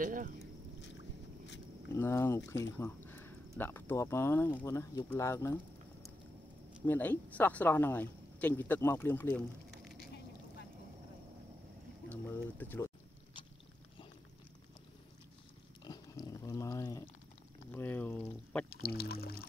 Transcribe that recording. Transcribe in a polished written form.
ហ្នឹង OK មកដាក់ផ្ទាប់មកណាបងប្អូនណាយប់ឡើងហ្នឹងមានអីស្រស់ស្រស់ហ្នឹងហើយចេញពីទឹកមកភ្លាមភ្លាមមើលទឹកជ្រលក់បងមកវេវបាច់។